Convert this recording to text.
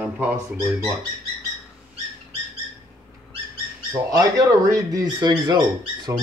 Possibly, but so I gotta read these things out. So.